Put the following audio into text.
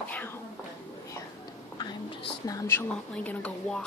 Now, and I'm just nonchalantly gonna go walk.